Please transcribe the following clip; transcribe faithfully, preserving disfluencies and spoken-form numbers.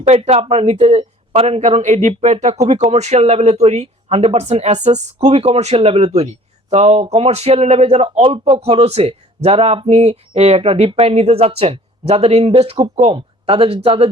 প্যাডটা আপনারা নিতে পারেন, কারণ এই ডিপ প্যাডটা খুবই কমার্শিয়াল লেভেলে তৈরি, hundred percent SS, খুবই কমার্শিয়াল লেভেলে তৈরি। তো কমার্শিয়াল লেভেলে যারা অল্প খরচে যারা আপনি একটা ডিপ প্যাড নিতে যাচ্ছেন, যাদের ইনভেস্ট খুব কম, তাদের তাদের।